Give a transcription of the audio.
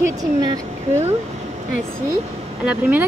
Cutie Mark Crew, así. A la primera.